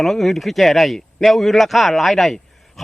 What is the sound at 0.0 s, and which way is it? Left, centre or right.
A man's voice, centre.